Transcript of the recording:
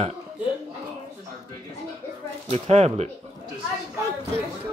The tablet.